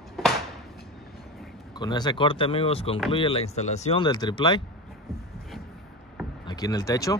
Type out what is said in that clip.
Con ese corte, amigos, concluye la instalación del triplay aquí en el techo.